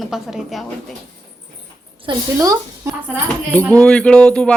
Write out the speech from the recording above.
पसारा येते आवडते. चल पिलू. डुगू इकडं तू.